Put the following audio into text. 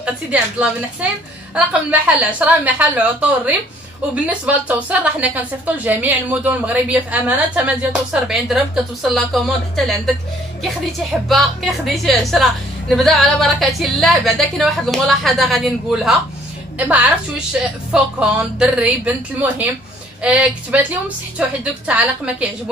سيدي عبد الله بن حسين، رقم المحل 10، محل عطور ريم. وبالنسبة للتوصيل راه حنا كنصيفطوا لجميع المدن المغربية في امانه. الثمن ديال التوصيل 40 درهم، كتوصل la commande حتى لعندك، كي خديتي حبه كي خديتي 10. نبداو على بركة الله. بعدا كاينه واحد الملاحظة غادي نقولها، ما عرفتش واش faux compte دري بنت، المهم كتبات لي ومسحتو حيت دوك التعاليق ما كيعجبوني.